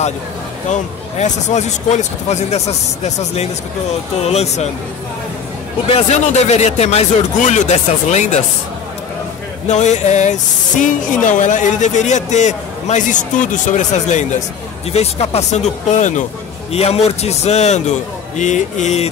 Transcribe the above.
Então, essas são as escolhas que eu estou fazendo dessas lendas que eu estou lançando. O Brasil não deveria ter mais orgulho dessas lendas? Não, sim e não. Ele deveria ter mais estudos sobre essas lendas. De vez de ficar passando pano e amortizando e